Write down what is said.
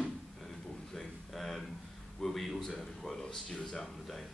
an important thing. We'll be also having quite a lot of stewards out on the day.